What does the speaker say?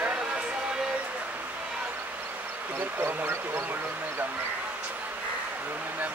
किधर वो मुलुंड में काम। मुलुंड में।